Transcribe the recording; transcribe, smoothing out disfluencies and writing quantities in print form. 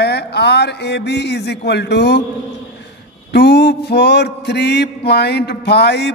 RAB is equal to 243.5।